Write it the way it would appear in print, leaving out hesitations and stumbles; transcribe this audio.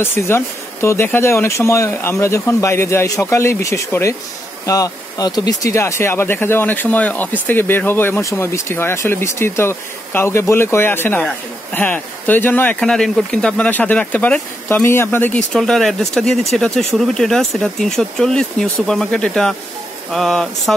Season, তো দেখা যায় অনেক সময় আমরা যখন বাইরে যাই সকালেই বিশেষ করে তো বৃষ্টিটা আসে। আবার দেখা যায় অনেক সময় অফিস থেকে বের হবো এমন সময় বৃষ্টি হয়। আসলে বৃষ্টি তো কাউকে বলে কয়ে আসে না। হ্যাঁ, তো এই জন্য একখানা রেনকোট কিন্তু আপনারা সাথে রাখতে পারেন। তো আমি আপনাদেরকে স্টলটার অ্যাড্রেসটা দিয়ে দিচ্ছি। এটা হচ্ছে সুরভি ট্রেডার্স, এটা 340 new super market, এটা।